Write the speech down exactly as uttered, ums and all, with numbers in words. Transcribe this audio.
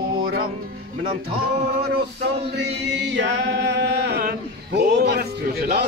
Årene, men han tar oss aldri igjen. På Vestfjordsleda.